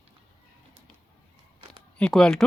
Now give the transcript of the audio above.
equal to.